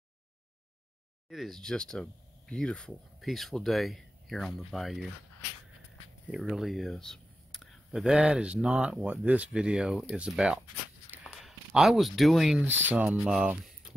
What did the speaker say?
It is just a beautiful, peaceful day here on the bayou. It really is. But that is not what this video is about. I was doing some